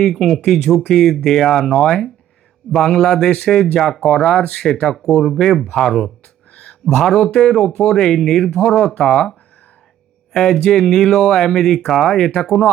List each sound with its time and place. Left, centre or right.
0.0 s speech: centre
4.2 s speech: left
4.8 s speech: centre
6.5 s a sound: left
6.8 s speech: centre
10.3 s speech: centre